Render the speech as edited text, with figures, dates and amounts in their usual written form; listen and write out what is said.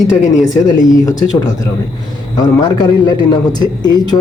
ইটাকে নিয়েছে, তাহলে ই হচ্ছে ছোট হাতের হবে। আবার মার্কারির ল্যাটিন নাম হচ্ছে H।